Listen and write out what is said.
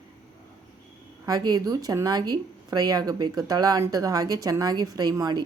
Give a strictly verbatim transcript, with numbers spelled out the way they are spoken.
ಹಾಗೆ ಇದು ಚೆನ್ನಾಗಿ ಫ್ರೈ ಆಗಬೇಕು, ತಳ ಅಂಟದ ಹಾಗೆ ಚೆನ್ನಾಗಿ ಫ್ರೈ ಮಾಡಿ.